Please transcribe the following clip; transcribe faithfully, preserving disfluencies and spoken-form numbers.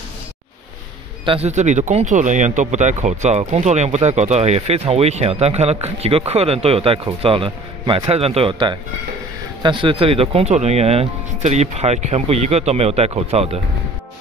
但是这里的工作人员都不戴口罩，工作人员不戴口罩也非常危险啊。但看到几个客人都有戴口罩了，买菜人都有戴，但是这里的工作人员这里一排全部一个都没有戴口罩的。